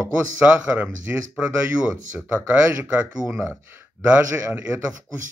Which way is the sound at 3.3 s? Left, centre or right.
Right.